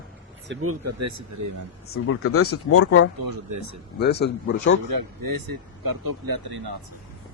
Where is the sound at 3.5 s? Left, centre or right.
Right.